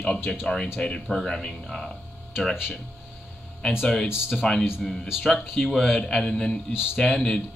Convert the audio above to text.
Object-oriented programming direction. And so it's defined using the struct keyword, and then standard.